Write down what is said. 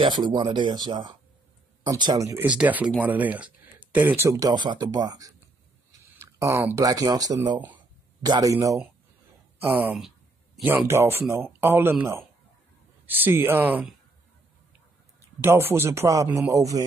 Definitely one of theirs, y'all. I'm telling you, it's definitely one of theirs. They done took Dolph out the box. Blac Youngsta, no. Gotti, no. Young Dolph, no. All them, no. See, Dolph was a problem over